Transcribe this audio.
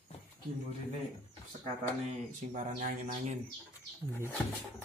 Iki mburine sekatane sing parane angin-angin. Nggih.